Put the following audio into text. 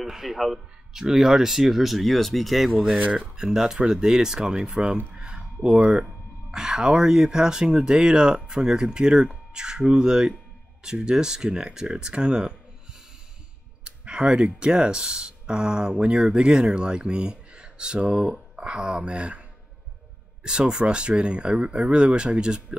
It's really hard to see if there's a USB cable there and that's where the data is coming from, or how are you passing the data from your computer through to this connector. It's kind of hard to guess when you're a beginner like me. So, oh man, it's so frustrating. I really wish I could just